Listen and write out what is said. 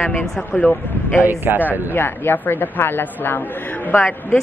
Namin sa Klook is Ay, castle lang. Yeah, for the palace lang. But this